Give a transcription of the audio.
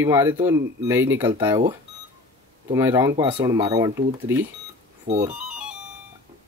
मारे तो नहीं निकलता है वो, तो मैं रॉन्ग पासवर्ड मारा 1234।